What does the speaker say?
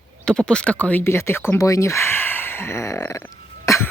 То попоскакають біля тих комбайнів.